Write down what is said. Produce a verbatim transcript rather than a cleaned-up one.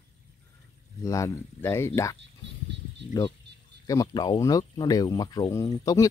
là để đạt được cái mật độ nước nó đều mặt ruộng tốt nhất.